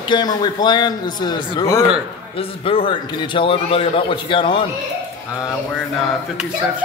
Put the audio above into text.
Game are we playing? This is Buhurt. This is Buhurt, and can you tell everybody about what you got on? I'm wearing a 50 Cent.